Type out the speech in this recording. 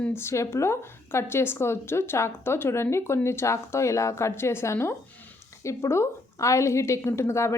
షేప్లో కట్ చేసుకోవచ్చు చాక్తో. చూడండి, కొన్ని చాక్తో ఇలా కట్ చేశాను. ఇప్పుడు ఆయిల్ హీట్ ఎక్కువ ఉంటుంది కాబట్టి.